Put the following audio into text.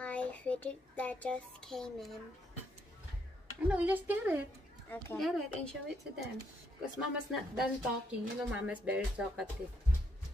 My fidget that just came in. No, you just get it. Okay. Get it and show it to them. Because Mama's not done talking. You know, Mama's very talkative.